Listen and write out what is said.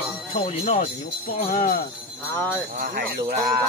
Tshau li no ces yuav pob ha. Hais lus.